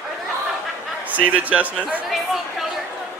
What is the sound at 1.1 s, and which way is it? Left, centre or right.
Speech, centre.